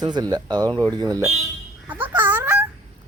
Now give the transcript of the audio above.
Licence ഇല്ല, അതുകൊണ്ട് ഓടിക്കുന്നില്ല. അപ്പൊ കാറാ?